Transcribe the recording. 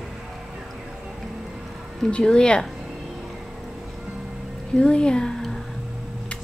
Hey, Julia. Julia.